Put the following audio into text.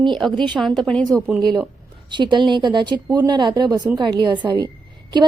मी अगदी शांतपणे झोपून गेलो. शीतलने कदाचित पूर्ण रात्र बसून काढली असावी किंवा.